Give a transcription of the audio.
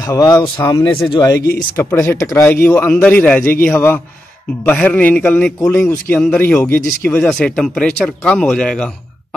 हवा सामने से जो आएगी इस कपड़े से टकराएगी, वो अंदर ही रह जाएगी, हवा बाहर नहीं निकलनी, कूलिंग उसकी अंदर ही होगी, जिसकी वजह से टेम्परेचर कम हो जाएगा।